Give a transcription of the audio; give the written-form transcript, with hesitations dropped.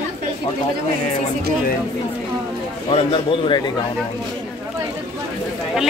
और टॉप में है, वन पीस है और अंदर बहुत वैरायटी गाउन।